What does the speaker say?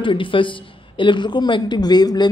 21st, electromagnetic wavelength.